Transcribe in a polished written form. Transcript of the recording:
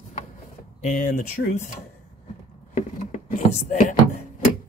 And the truth is that